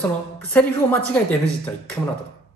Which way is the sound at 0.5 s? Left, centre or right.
Centre.